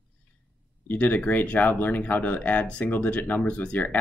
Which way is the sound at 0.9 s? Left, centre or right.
Left.